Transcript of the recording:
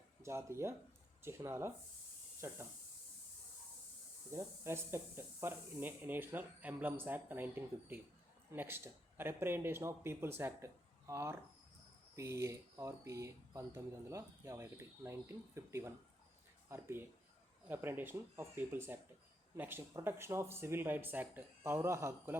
జాతీయ చిహ్నాల చట్టం. ఓకేనా? Respect for National Emblems Act 1950. Next, Representation of Peoples Act, RPA 1951, 1951 RPA, Representation of Peoples Act. Next, Protection of Civil Rights Act, పౌర హక్కుల.